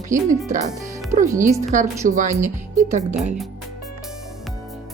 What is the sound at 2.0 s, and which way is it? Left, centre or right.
Speech, right.